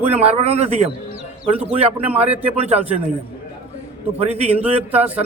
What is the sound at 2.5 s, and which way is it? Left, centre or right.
Speech, right.